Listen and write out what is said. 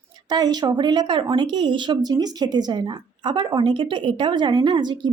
তাই শহর এলাকার অনেকেই এইসব জিনিস খেতে চায় না। আবার অনেকে তো এটাও জানে না যে।